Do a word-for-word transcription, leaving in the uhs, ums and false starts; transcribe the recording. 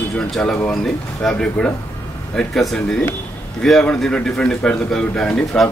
చూడండి, చాలా బాగుంది. ఫ్యాబ్రిక్ కూడా లైట్ కలర్స్ అండి ఇది. ఇవే కాకుండా దీంట్లో డిఫరెంట్ ప్యాటర్న్ కలిగి ఉంటాయండి. ఫ్రాక్.